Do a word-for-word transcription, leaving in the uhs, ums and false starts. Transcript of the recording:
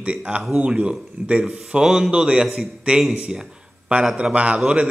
A julio del Fondo de Asistencia para Trabajadores.